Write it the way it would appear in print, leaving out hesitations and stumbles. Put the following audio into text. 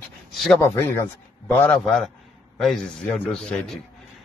Svika pavenue, kanzi bhawa ravhara. Vaizviziva ndo zvichaitika.